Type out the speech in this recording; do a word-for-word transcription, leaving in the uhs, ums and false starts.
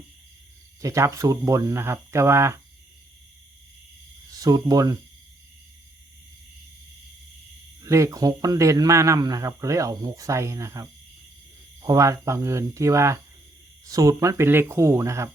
จะจับสูตรบนนะครับ แต่ว่า สูตรบน เลขหกมันเด่นมานำนะครับ ก็เลยเอาหกใส่นะครับ เพราะว่าบังเอิญที่ว่า สูตรมันเป็นเลขคู่นะครับ